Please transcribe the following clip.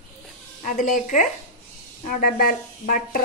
അതിലേക്ക് നമ്മുടെ ബട്ടർ.